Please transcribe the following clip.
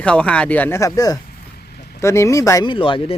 เข้า5 เดือนนะครับ เด้อ ตัวนี้มีใบมีหลอดอยู่เด้